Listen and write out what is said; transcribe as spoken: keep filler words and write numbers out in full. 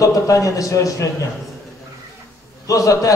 То питання на сьогоднішнього дня. Хто за те,